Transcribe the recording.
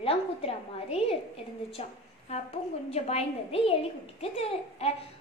குத்துற மாதிரி இருந்துச்சாம். அப்போ கொஞ்சம் பயந்தது எலிக்குட்டிக்கு.